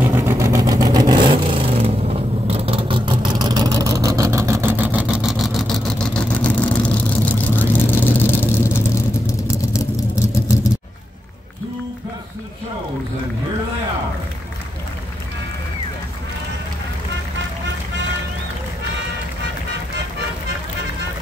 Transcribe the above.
Two best in shows, and here they are.